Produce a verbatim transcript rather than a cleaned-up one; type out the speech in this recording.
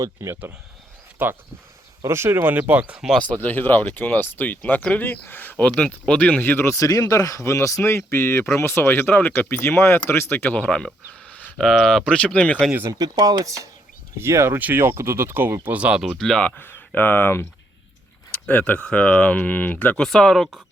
Вольтметр. Так. Розширюваний бак масла для гідравліки у нас стоїть на крилі. Один, один гідроциліндр виносний, пі- примусова гідравліка підіймає триста кілограмів. Е, причіпний механізм під палець. Є ручейок додатковий позаду для, е, етих, е, для косарок.